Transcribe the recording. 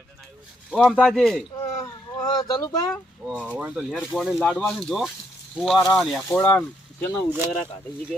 ઓ અમતાજી. જલુબા. ઓ ઓય તો લેર પોણી લાડવા છે ને જો, ફુવારા ને એકોડા ને. કેના ઉજાગરા કાઢી છે.